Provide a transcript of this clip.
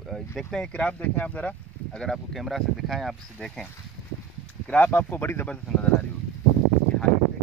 देखते हैं क्रॉप देखें आप ज़रा, अगर आपको कैमरा से दिखाएं, आप इसे देखें, क्रॉप आपको बड़ी ज़बरदस्त नज़र आ रही होगी। इसकी हाइट।